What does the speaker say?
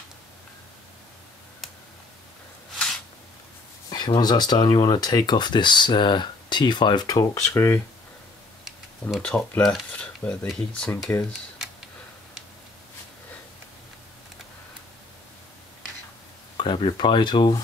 Okay, once that's done, you want to take off this T5 Torx screw on the top left where the heatsink is. Grab your pry tool.